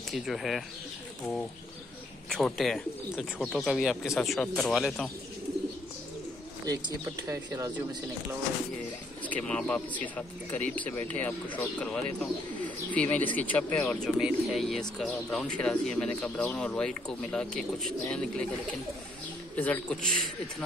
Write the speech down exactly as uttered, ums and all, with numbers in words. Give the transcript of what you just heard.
की जो है वो छोटे हैं, तो छोटों का भी आपके साथ शौक करवा लेता हूँ। एक ये पट्टा है, शिराजियों में से निकला हुआ है, ये इसके माँ बाप इसके साथ करीब से बैठे हैं, आपको शौक करवा देता हूँ। फीमेल इसकी चप है और जो मेल है ये इसका ब्राउन शिराजी है। मैंने कहा ब्राउन और वाइट को मिला के कुछ नया निकलेगा, लेकिन रिज़ल्ट कुछ इतना।